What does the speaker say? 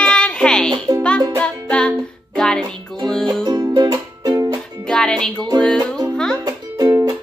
Hey, ba, ba, ba. Got any glue? Got any glue, huh?